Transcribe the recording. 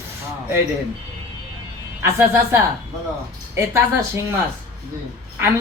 এই দেখেন। আচ্ছা চাচা, বলো। এই তাজা শিং মাছ জি। আমি।